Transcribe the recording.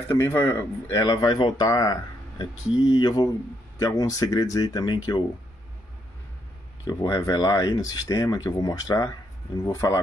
Também ela vai voltar aqui. Eu vou ter alguns segredos aí também que eu vou revelar aí no sistema, que eu vou mostrar. Eu não vou falar.